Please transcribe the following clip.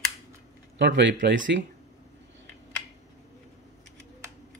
Not very pricey.